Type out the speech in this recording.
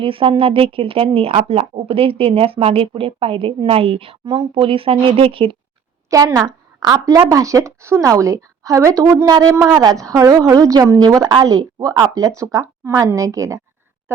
पोलिसांना देखील त्यांनी आपला उपदेश देण्यास मागेपुढे पाहिले नाही. मग पोलिसांनी देखील त्यांना आपल्या भाषेत सुनावले. हवेत उडणारे महाराज हळूहळू जमिनीवर आले व आपल्या चुका मान्य केल्या.